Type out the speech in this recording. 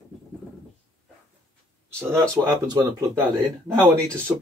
So that's what happens when I plug that in. Now I need to